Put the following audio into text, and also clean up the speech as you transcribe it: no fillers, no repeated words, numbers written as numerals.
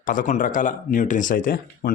11 రకాల న్యూట్రియన్స్ అయితే ఉంటాయి.